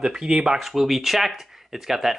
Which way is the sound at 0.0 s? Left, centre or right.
Centre.